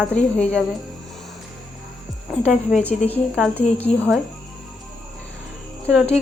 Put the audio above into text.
তাড়াতাড়ি হয়ে যাবে, এটাই ভেবেছি। দেখি কাল থেকে কি হয়। চলো ঠিক।